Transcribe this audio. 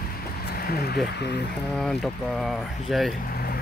Ndeh ntŭk jay.